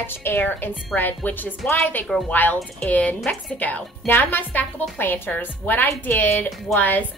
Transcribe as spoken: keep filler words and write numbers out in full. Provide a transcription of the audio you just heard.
Air and spread, which is why they grow wild in Mexico. Now in my stackable planters, what I did was